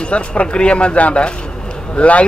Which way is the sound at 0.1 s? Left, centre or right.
Left.